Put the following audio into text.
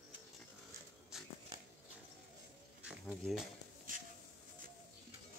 Agi.